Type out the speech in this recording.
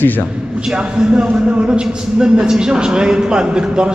النتيجة. وتيعرف هنا وهنا وهنا، وتيتسنى النتيجة واش غيطلع لديك الدرجة.